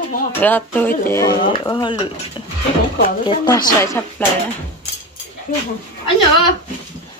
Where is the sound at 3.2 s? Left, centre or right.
Centre.